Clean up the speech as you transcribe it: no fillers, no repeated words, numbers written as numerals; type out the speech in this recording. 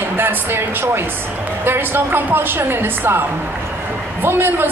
That's their choice. There is no compulsion in Islam. Women were